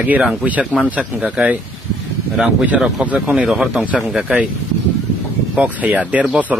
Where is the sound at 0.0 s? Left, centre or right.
Right.